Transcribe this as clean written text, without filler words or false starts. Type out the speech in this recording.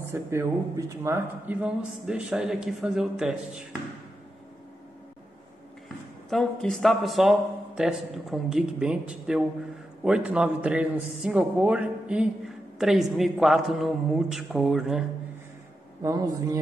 CPU, benchmark, e vamos deixar ele aqui fazer o teste. Então, aqui está, pessoal, teste com Geekbench, deu 893 no single core e 3004 no multicore, né? Vamos vir.